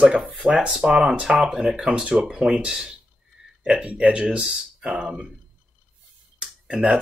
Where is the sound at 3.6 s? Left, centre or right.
Right.